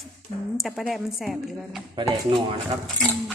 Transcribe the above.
แต่ปลาแดกมันแสบอยู่แล้วนะ ปลาแดกหน่อนะครับ